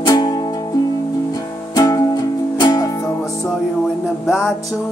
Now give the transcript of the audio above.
I thought I saw you in a battle.